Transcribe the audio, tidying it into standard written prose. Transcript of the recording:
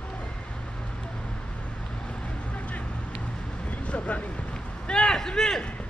Yes, it is.